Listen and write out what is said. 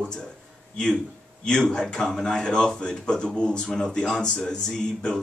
You had come and I had offered, but the wolves were not the answer. Z built.